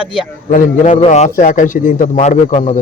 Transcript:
ಸಾಧ್ಯ. ಅಲ್ಲ, ನಿಮ್ಗೆ ಏನಾದ್ರು ಆಸೆ ಆಕಾಂಕ್ಷೆ ಇದೆಯಾ ಇಂಥದ್ದು ಮಾಡಬೇಕು ಅನ್ನೋದು?